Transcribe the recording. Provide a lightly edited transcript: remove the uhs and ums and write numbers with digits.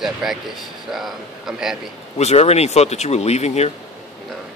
At practice, so I'm happy. Was there ever any thought that you were leaving here? No.